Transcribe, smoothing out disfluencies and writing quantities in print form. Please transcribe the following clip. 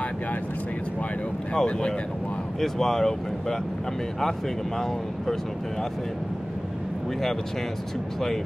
Five guys that say it's wide open. It hasn't been like that in a while. It's wide open, but I mean, I think in my own personal opinion, I think we have a chance to play.